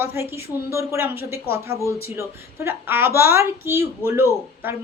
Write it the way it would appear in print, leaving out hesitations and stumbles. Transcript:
কথায় কি সুন্দর করে আমার সাথে কথা বলছিল, তাহলে আবার কি হলো? তার।